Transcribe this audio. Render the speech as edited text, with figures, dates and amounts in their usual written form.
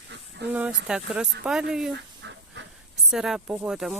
Ну, ось так розпалюю. Сира погода.